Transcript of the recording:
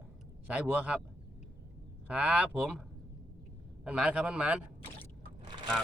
สายบัวครับ ครับผม มันหมานครับมันหมาน ครับ